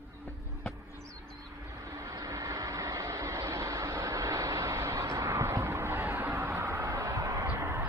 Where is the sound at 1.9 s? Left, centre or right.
Right.